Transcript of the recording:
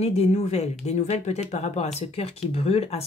Des nouvelles peut-être par rapport à ce cœur qui brûle, à